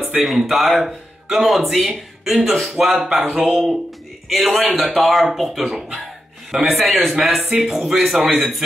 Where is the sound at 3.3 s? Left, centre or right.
Right.